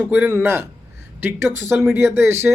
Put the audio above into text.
করেন না। TikTok social মিডিয়াতে এসে।